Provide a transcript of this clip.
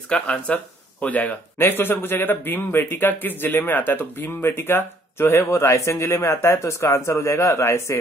इसका आंसर हो जाएगा। नेक्स्ट क्वेश्चन पूछा गया था भीमबेटका किस जिले में आता है? तो भीमबेटका जो है वो रायसेन जिले में आता है, तो इसका आंसर हो जाएगा रायसेन।